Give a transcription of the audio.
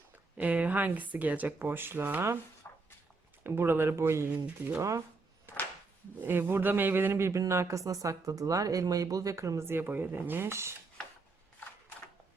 Hangisi gelecek boşluğa? Buraları boyayın diyor. Burada meyvelerin birbirinin arkasına sakladılar. Elmayı bul ve kırmızıya boya demiş.